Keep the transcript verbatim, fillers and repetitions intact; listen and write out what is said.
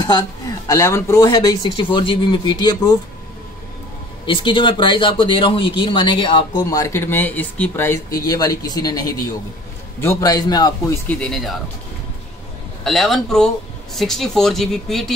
Eleven pro है भाई, sixty four G B में P T A approved. इसकी जो मैं प्राइस आपको दे रहा हूँ, यकीन माने कि आपको मार्केट में इसकी प्राइस ये वाली किसी ने नहीं दी होगी जो प्राइस मैं आपको इसकी देने जा रहा हूँ। Eleven pro sixty four G B P T.